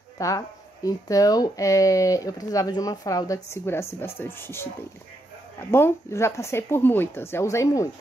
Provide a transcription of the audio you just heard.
Tá? Então, eu precisava de uma fralda que segurasse bastante o xixi dele, tá bom? Eu já passei por muitas, já usei muitas.